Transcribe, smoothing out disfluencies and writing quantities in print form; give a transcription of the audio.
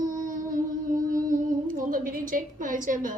Olabilecek mi acaba?